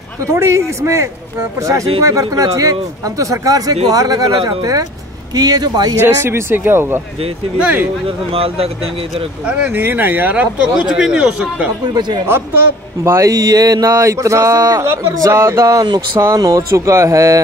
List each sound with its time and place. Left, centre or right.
0.3 s speech: right
5.9 s speech: right
7.5 s speech: centre
9.7 s speech: right
11.9 s speech: right
12.3 s speech: right
13.3 s speech: right
13.9 s speech: right
14.8 s speech: right